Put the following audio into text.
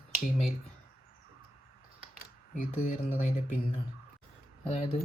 Female. ഇത് വരുന്നത് അതിന്റെ പിന്നാണ്. അതായത്.